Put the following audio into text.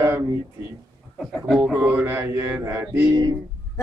אמיתי, כמו כל הילדים.